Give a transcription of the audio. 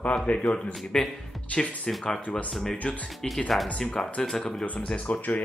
Ve gördüğünüz gibi çift sim kart yuvası mevcut. İki tane sim kartı takabiliyorsunuz Escort Joey'e.